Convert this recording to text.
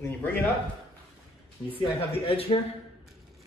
And then you bring it up, and you see I have the edge here.